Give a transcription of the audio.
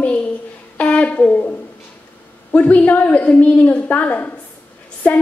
Me, airborne. Would we know the meaning of balance?